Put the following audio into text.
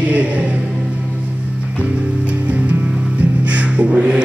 Where